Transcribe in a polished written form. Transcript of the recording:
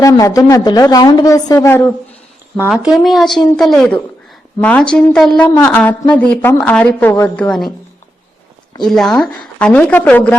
మధ్య మధ్యలో రౌండ్ వేసేవారు. మాకేమీ ఆ చింత లేదు. మా చింతల్లా మా ఆత్మదీపం ఆరిపోవద్దు అని. ఇలా అనేక ప్రోగ్రాం.